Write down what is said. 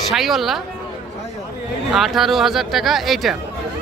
সাইওয়াল না? 18,000 টাকা এইটা।